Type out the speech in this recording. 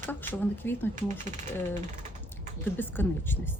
Так, що вони квітнуть можуть до безконечності.